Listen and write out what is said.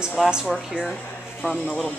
Glasswork here from the little